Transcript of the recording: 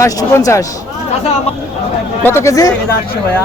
850। কত কেজি?